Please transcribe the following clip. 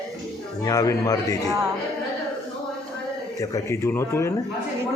અહીંયા આવીને મારી દીધી? હા. તે કાંઈ કીધું નહોતું એને? કીધું.